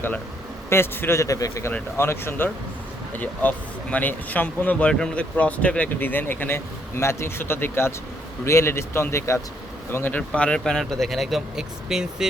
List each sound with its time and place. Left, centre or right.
0.7 s speech: left
2.0 s speech: left
3.2 s speech: centre
10.2 s speech: centre